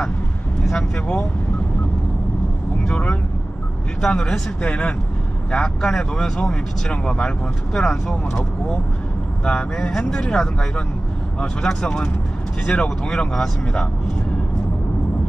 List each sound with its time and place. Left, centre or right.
2.9 s speech: left
9.4 s speech: centre
11.4 s speech: centre